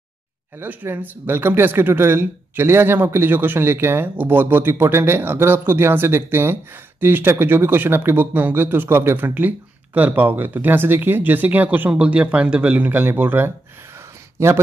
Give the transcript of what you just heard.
Hello students, welcome to SK tutorial. चलिए आज हम आपके लिए जो क्वेश्चन लेके आए हैं वो बहुत बहुत इंपॉर्टेंट है। अगर आपको ध्यान से देखते हैं तो इस टाइप के जो भी क्वेश्चन आपके बुक में होंगे तो उसको आप डेफिनेटली कर पाओगे। तो ध्यान से देखिए, जैसे कि यहाँ क्वेश्चन बोल दिया find the value निकालने बोल रहा है। यहाँ पर।